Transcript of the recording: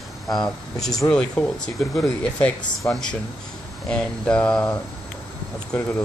which is really cool. So you could go to the effects function, and I've got to go to